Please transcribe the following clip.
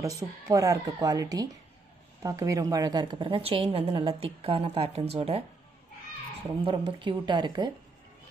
சூப்பராக இருக்குது. குவாலிட்டி பார்க்கவே ரொம்ப அழகாக இருக்குது பாருங்கள். செயின் வந்து நல்லா திக்கான பேட்டர்ன்ஸோட ரொம்ப ரொம்ப க்யூட்டாக இருக்குது.